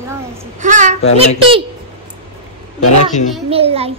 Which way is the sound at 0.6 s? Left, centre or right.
Right.